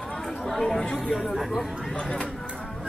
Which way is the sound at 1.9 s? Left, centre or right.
Left.